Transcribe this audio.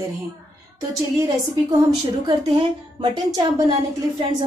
रहें। तो चलिए रेसिपी को हम शुरू करते हैं। मटन चाप बनाने के लिए फ्रेंड्स।